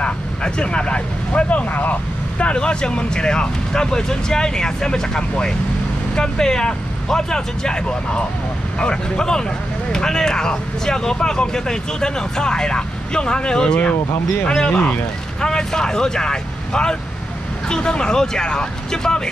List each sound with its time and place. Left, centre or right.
0.0 s speech: centre
2.3 s speech: left
14.8 s speech: left
15.4 s speech: centre